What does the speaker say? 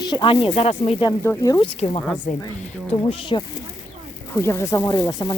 А ні, зараз ми йдемо до Іруськи в магазин, тому що фу, я вже заморилася. Мене.